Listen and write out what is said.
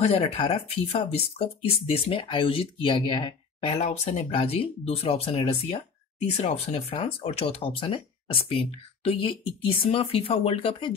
2018 FIFA विश्व cup किस देश में आयोजित किया गया है? पहला ऑप्शन है ब्राजील, दूसरा ऑप्शन है रसिया, तीसरा ऑप्शन है फ्रांस और चौथा ऑप्शन है स्पेन। तो ये 21वां FIFA world cup है।